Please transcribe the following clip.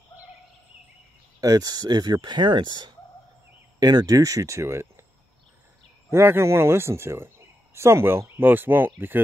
It's if your parents introduce you to it, they're not going to want to listen to it. Some will, most won't, because